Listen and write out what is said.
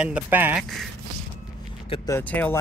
And the back, got the tail light.